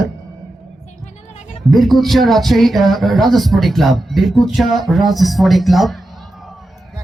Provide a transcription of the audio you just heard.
Birkucha Rajshahi Raj sporting club, Birkucha Raj sporting club.